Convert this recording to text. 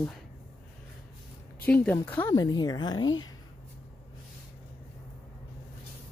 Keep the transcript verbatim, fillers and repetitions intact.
Kingdom come in here, honey.